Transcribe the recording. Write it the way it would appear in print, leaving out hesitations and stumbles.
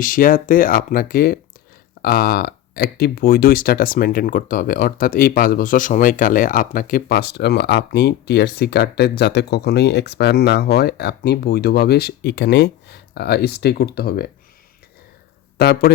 মালয়েশিয়াতে আপনাকে একটি বৈধ স্ট্যাটাস মেনটেন করতে হবে। অর্থাৎ এই 5 বছর সময়কালে আপনাকে আপনি টিআরসি কার্ডটা যাতে কখনোই এক্সপায়ার না হয়, আপনি বৈধভাবে এখানে স্টে করতে হবে। তারপরে।